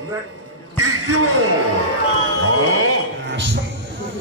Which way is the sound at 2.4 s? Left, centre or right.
Right.